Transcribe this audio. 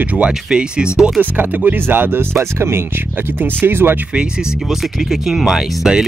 De watch faces, todas categorizadas, basicamente. Aqui tem 6 watch faces e você clica aqui em mais. Daí ele